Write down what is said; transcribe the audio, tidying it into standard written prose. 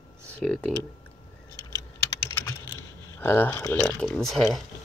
超癲。係啦，咁呢個警車。